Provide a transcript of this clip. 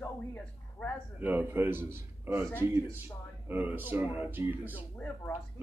The presence of Jesus, of the Son of Jesus.